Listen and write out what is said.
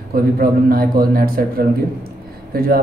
कोई भी प्रॉब्लम ना आए call net set problem की। फिर जो।